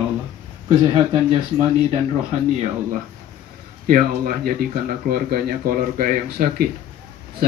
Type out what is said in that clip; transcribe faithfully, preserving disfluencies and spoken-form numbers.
Allah. Kesehatan jasmani dan rohani ya Allah. Ya Allah, jadikanlah keluarganya keluarga yang sakit.